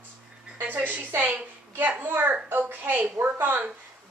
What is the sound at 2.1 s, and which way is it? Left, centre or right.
A child's voice, right.